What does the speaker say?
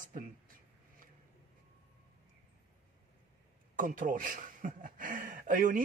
Husband control. You need.